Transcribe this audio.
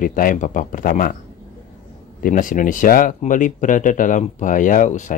Time babak pertama. Timnas Indonesia kembali berada dalam bahaya usai.